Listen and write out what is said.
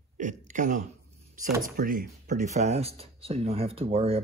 It kind of sets pretty fast, so you don't have to worry.